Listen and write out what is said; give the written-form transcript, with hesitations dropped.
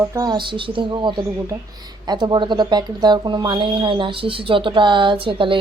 আর শিশি থেকে কতটুকুটা, এত বড় এতটা প্যাকেট দেওয়ার কোনো মানেই হয় না। শিশি যতটা আছে তাহলে।